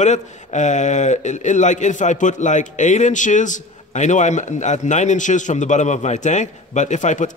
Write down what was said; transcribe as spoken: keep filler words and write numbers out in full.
It, uh, it, like if I put like eight inches, I know I'm at nine inches from the bottom of my tank, but if I put